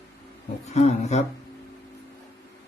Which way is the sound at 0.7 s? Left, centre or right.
Left.